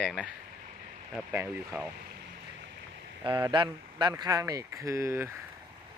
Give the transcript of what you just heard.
ลงนะ แปลงวิวเขา ด้านข้างนี่คือ